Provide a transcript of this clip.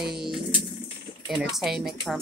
Entertainment Company.